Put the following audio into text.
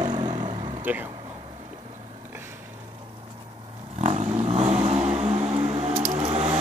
Damn.